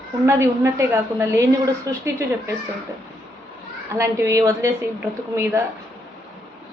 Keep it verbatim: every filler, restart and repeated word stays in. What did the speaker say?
ఉన్నది ఉన్నట్టే కాకుండా లేనిది కూడా సృష్టించి చెప్పేస్తుంటారు. అలాంటివి వదిలేసి బ్రతుకు మీద.